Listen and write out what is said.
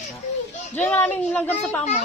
Diyan maraming langgam sa paa mo.